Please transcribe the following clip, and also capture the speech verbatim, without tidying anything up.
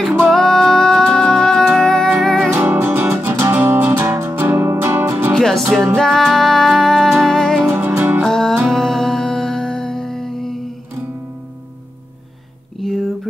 More. 'Cause tonight I you.